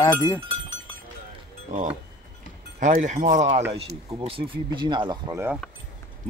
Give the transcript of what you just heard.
عادي. هاي الحمارة أعلى شيء كبرسي في بيجينا على الأخرى لا.